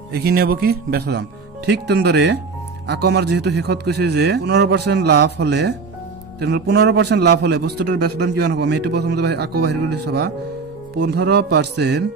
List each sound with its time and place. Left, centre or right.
0.1 s a man's voice: right